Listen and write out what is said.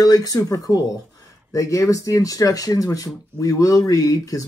Really super cool. They gave us the instructions, which we will read because